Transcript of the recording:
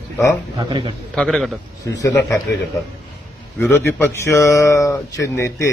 हा? ठाकरे गट. ठाकरे गटात. शिवसेना ठाकरे गटात. विरोधी पक्षाचे नेते.